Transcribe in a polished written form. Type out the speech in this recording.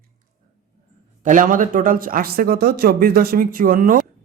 তাহলে আমাদের টোটাল আসছে কত? 24.54।